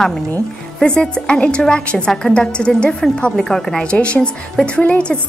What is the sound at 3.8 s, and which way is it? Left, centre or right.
A woman's voice, left.